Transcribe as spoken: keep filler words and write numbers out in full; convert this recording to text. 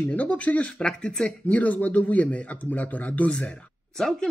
No bo przecież w praktyce nie rozładowujemy akumulatora do zera. Całkiem